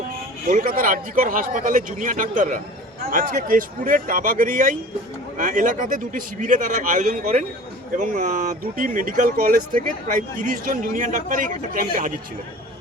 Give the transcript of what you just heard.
কলকাতার আরজিকর হাসপাতালের জুনিয়র ডাক্তাররা আজকে কেশপুরের টাবাগড়িয়াই এলাকাতে দুটি শিবিরে তারা আয়োজন করেন এবং দুটি মেডিকেল কলেজ থেকে প্রায় 30 জন জুনিয়র ডাক্তার এই একটা ক্যাম্পে হাজির ছিলেন।